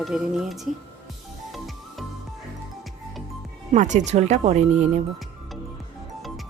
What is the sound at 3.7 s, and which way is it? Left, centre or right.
Speech, right.